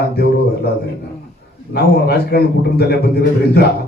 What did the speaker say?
ದೇವರು ಎಲ್ಲ ಅದೇ. ನಾವು ರಾಜಕಾರಣ ಕುಟುಂಬದಲ್ಲೇ ಬಂದಿರೋದ್ರಿಂದ.